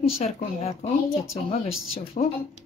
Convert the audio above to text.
نشاركو معكم نتوما باش تشوفوا.